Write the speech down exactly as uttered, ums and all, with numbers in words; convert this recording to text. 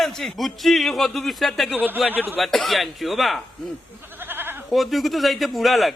আনছি। বুঝছি, কদু বিশ্বাস থেকে কদু আনছে, ডুবার থেকে আনছি। ও বা, কদু তো যাইতে বুড়া লাগে।